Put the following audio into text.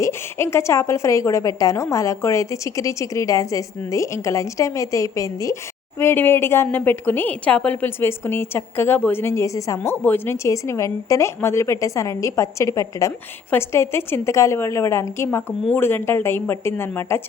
ఇంకా చేపల ఫ్రై కూడా పెట్టాను. మా లక్కోడైతే చికిరి చికిరి డ్యాన్స్ వేస్తుంది. ఇంకా లంచ్ టైం అయితే అయిపోయింది. వేడివేడిగా అన్నం పెట్టుకుని చేపల పులుసు వేసుకుని చక్కగా భోజనం చేసేసాము. భోజనం చేసిన వెంటనే మొదలు పెట్టేశానండి పచ్చడి పెట్టడం. ఫస్ట్ అయితే చింతకాయలు వలవడానికి మాకు 3 గంటల టైం పట్టిందనమాట.